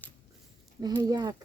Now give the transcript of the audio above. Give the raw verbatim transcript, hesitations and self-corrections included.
ไม่ให้หญ้า